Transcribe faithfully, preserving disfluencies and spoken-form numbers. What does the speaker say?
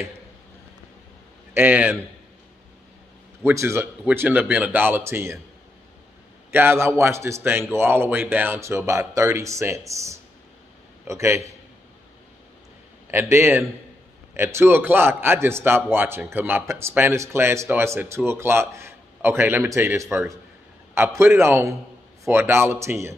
And which is a, which ended up being a dollar ten. Guys, I watched this thing go all the way down to about thirty cents. Okay. And then at two o'clock, I just stopped watching 'cause my Spanish class starts at two o'clock. Okay, let me tell you this first. I put it on for a dollar ten.